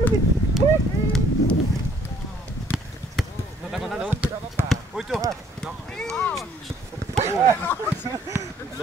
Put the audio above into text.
No está contando. Oito. No.